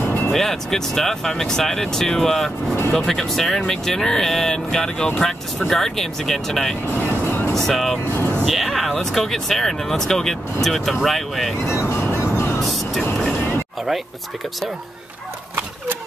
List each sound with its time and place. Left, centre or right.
0.0 s music: left
0.3 s speech: centre
7.2 s music: left
7.5 s speech: centre
8.1 s speech: left
8.5 s speech: centre
11.7 s speech: left
13.3 s a sound: left